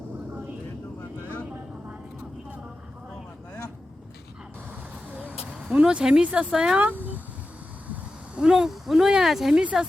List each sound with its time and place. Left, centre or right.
5.7 s speech: centre
6.7 s a sound: right
8.4 s speech: centre